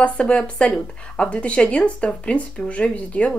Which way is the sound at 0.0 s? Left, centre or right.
Left.